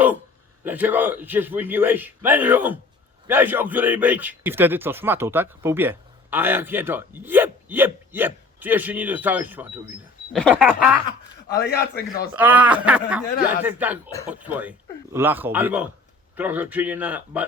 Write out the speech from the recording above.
Dlaczego się spóźniłeś? Mężu, miałeś o której być? I wtedy co, szmatą, tak? Po łbie. A jak nie, to jeb, jeb, jeb. Ty jeszcze nie dostałeś szmatu, widzę. Ale Jacek dostał. Nie raz. Jacek tak od swojej. Lachą. Albo trochę czyni na.